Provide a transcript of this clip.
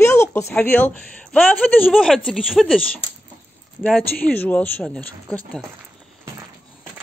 Хьавел укхаза, хьавел. Ва, фу деш ва хьо цига, фу деш? Да, чухьежа воал шоана ер, карта.